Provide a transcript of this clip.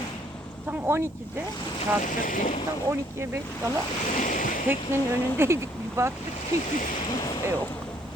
Tam 12'de kalkacak dedik. Tam 12'ye 5 kala teknenin önündeydik. Bir baktık ki hiç kimse yok.